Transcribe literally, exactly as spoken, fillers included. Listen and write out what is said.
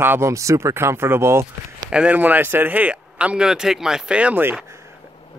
Problem, super comfortable. And then when I said, hey, I'm gonna take my family